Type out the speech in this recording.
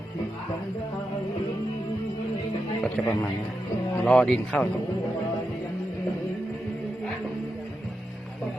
ก็จะประมาณนี้ รอดินเข้าครับ